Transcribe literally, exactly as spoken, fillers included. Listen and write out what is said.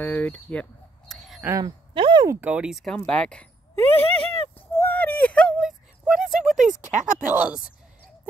Yep. Um, oh God, he's come back. Bloody hell, what is it with these caterpillars?